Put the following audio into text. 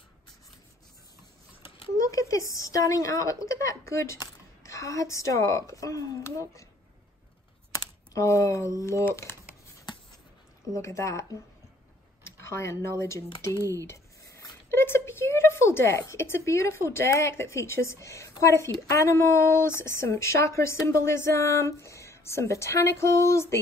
Look at this stunning artwork. Look at that good cardstock. Oh, look. Oh, look. Look at that. Higher knowledge indeed. But it's a beautiful deck. It's a beautiful deck that features quite a few animals, some chakra symbolism, some botanicals.